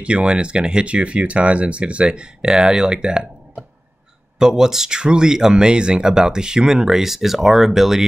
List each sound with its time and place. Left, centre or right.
0.0 s speech: right
4.4 s speech: centre